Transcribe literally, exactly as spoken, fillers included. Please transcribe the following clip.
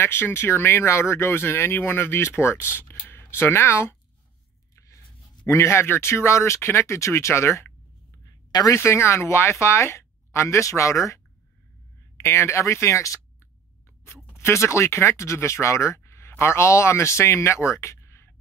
Connection to your main router goes in any one of these ports. So now, when you have your two routers connected to each other, everything on Wi-Fi on this router and everything that's physically connected to this router are all on the same network.